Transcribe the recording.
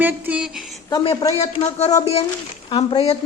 ધીમેથી તમે પ્રયત્ન કરો બેન, આમ પ્રયત્ન.